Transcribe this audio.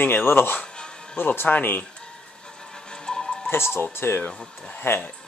A little tiny pistol too. What the heck?